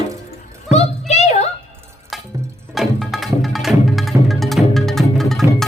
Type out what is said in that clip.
꼭 깨요.